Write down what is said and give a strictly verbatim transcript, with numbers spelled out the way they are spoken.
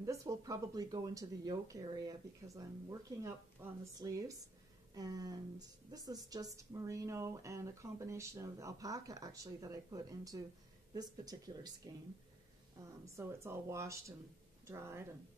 This will probably go into the yoke area because I'm working up on the sleeves, and this is just merino and a combination of alpaca actually that I put into this particular skein. Um, so it's all washed and dried and